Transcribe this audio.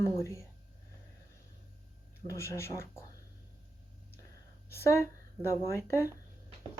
Дуже жарко. Все, давайте.